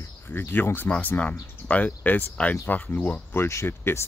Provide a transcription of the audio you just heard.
Regierungsmaßnahmen, weil es einfach nur Bullshit ist.